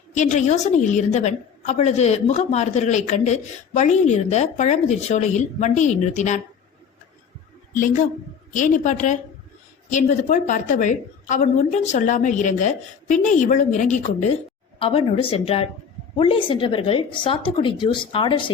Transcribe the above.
என்ற யோசனையில் இருந்தவன் அவளது முக மாறுதல்களைக் கண்டு வழியில் இருந்த பழமுதிர் சோலையில் வண்டியை நிறுத்தினான். லிங்கம், ஏன் நிப்பாற்ற என்பது போல் பார்த்தவள் அவன் ஒன்றும் சொல்லாமல் இறங்க பின்னே இவளும் இறங்கிக் கொண்டு அவனோடு சென்றாள். உள்ளே சென்றவர்கள் சாத்துக்குடி ஜூஸ் ஆர்டர்.